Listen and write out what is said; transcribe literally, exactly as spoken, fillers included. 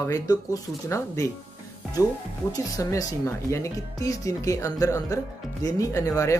आवेदक को सूचना दे, जो उचित समय सीमा यानी कि तीस दिन के अंदर अंदर देनी अनिवार्य।